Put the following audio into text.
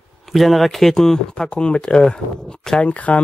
Wieder eine Raketenpackung mit Kleinkram.